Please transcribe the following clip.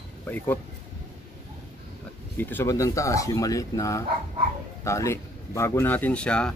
Paikot. At dito sa bandang taas, yung maliit na tali. Bago natin siya